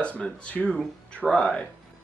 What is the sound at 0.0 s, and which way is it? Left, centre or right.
Speech, left.